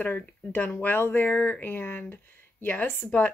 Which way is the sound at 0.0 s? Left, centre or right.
Left.